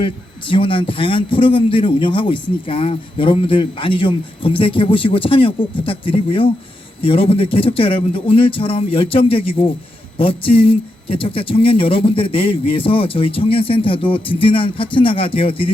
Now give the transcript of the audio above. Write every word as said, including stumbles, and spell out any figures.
지원한 다양한 프로그램들을 운영하고 있으니까 여러분들 많이 좀 검색해 보시고 참여 꼭 부탁드리고요. 여러분들 개척자 여러분들 오늘처럼 열정적이고 멋진 개척자 청년 여러분들의 내일 위해서 저희 청년센터도 든든한 파트너가 되어 드릴.